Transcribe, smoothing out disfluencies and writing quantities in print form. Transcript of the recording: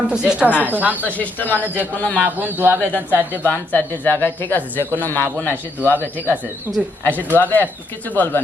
হ্যাঁ, শান্তশিষ্ট মানে যে কোনো মা বোন দোয়াবে, দেন চারটে বান চারটে জায়গায়, ঠিক আছে, যে কোনো মা বোন এসে দোয়াবে, ঠিক আছে, এসে দোয়াবে, একটু কিছু বলবে।